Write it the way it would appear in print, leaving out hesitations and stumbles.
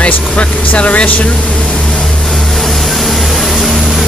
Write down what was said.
Nice quick acceleration.